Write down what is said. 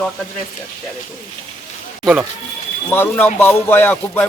લોક જ રહેશે અત્યારે તો. બોલો. મારું નામ બાબુભાઈ આકુભાઈ.